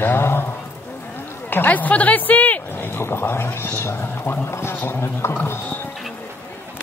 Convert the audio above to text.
Reste redressé. Au barrage, ce point commence.